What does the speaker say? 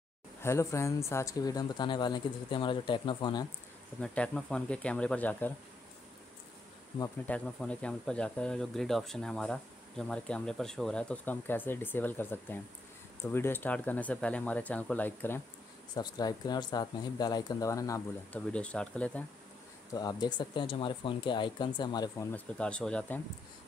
Hello friends, आज के video में बताने वाले हैं कि देखते हैं हमारा जो टेक्नो फ़ोन है, अपने टेक्नो फ़ोन के कैमरे पर जाकर हम अपने टेक्नो फ़ोन के कैमरे पर जाकर जो ग्रिड ऑप्शन है हमारा, जो हमारे कैमरे पर शो हो रहा है, तो उसको हम कैसे डिसेबल कर सकते हैं। तो वीडियो स्टार्ट करने से पहले हमारे चैनल को लाइक करें, सब्सक्राइब करें और साथ में ही बेल आइकन दबाना ना भूलें। तो वीडियो स्टार्ट कर लेते हैं। तो आप देख सकते हैं जो हमारे फ़ोन के आइकन है हमारे फ़ोन में इस प्रकार से हो जाते हैं।